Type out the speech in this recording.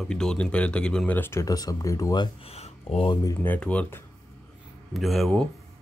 अभी 2 दिन पहले तकरीबन मेरा स्टेटस अपडेट हुआ है और मेरी नेटवर्थ जो है वो।